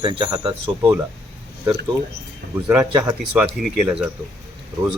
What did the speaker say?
त्यांच्या हातात सोपवला तर तो गुजरातच्या हाती स्वाधीन केला जातो. रोजगार.